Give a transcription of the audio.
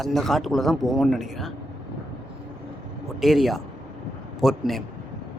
அந்த காட்டுக்குள்ளே தான் போவோம்னு நினைக்கிறேன். ஒட்டேரியா board name.